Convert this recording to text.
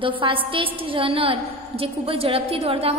The fastest runner, જે ખૂબ જ ઝડપથી દોડતા.